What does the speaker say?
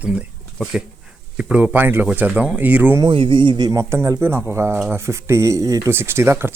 ఉంది. ఓకే, ఇప్పుడు పాయింట్లోకి వచ్చేద్దాం. ఈ రూము ఇది మొత్తం కలిపి నాకు ఒక 50 to 60 దాకా ఖర్చు.